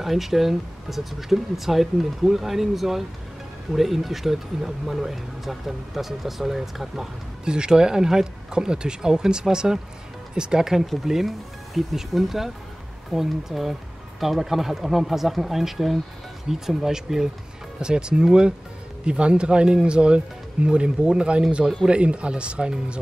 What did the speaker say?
Einstellen, dass er zu bestimmten Zeiten den Pool reinigen soll oder eben ihr steuert ihn auch manuell und sagt dann, das und das soll er jetzt gerade machen. Diese Steuereinheit kommt natürlich auch ins Wasser, ist gar kein Problem, geht nicht unter und darüber kann man halt auch noch ein paar Sachen einstellen, wie zum Beispiel, dass er jetzt nur die Wand reinigen soll, nur den Boden reinigen soll oder eben alles reinigen soll.